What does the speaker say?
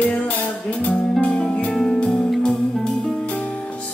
Loving you.